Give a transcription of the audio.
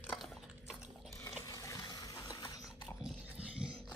(no speech)